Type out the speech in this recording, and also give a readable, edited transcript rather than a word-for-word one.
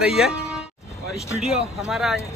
रही है। और स्टूडियो हमारा।